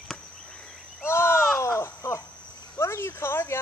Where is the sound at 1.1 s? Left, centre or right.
Left.